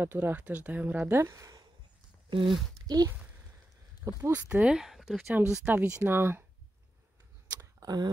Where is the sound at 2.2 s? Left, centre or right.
Right.